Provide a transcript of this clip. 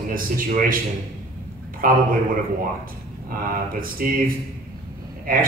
In this situation, probably would have walked. But Steve actually.